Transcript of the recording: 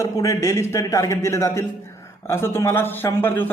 पुढे daily study target दिले जातील. असं तुम्हाला 100 दिवसात.